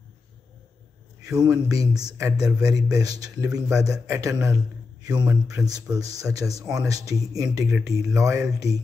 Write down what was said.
Human beings at their very best, living by the eternal human principles such as honesty, integrity, loyalty.